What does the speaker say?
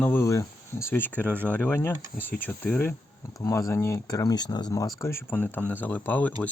Встановили свічки розжарювання, усі чотири, помазані керамічною змазкою, щоб вони там не залипали. Ось.